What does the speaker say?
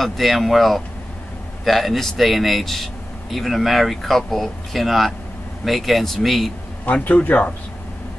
Damn well that in this day and age, even a married couple cannot make ends meet. On two jobs.